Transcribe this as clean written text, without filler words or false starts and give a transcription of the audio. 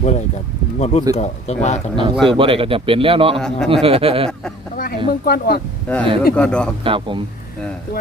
บ่ได้ก็งวดรุ่นก็จังว่ากันนะ ซื้อบ่ได้ก็จะเป็นแล้วเนาะ เพราะว่าให้เมืองก่อนออก เออมันก็ดอก ครับผม เออ